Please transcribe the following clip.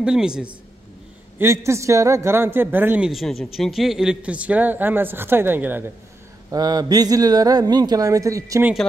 Bilmaysiz. Электричка larga garantiya berilmaydi shuning uchun. Chunki электричка lar hammasi Xitoydan keladi. Benzinlilara 1000 kilometr, 2000.